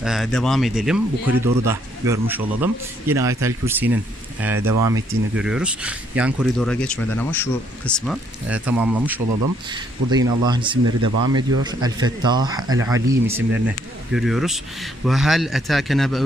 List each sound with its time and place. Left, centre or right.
0.0 s speech: centre